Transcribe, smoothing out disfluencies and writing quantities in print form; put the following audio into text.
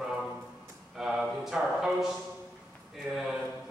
From the entire coast, and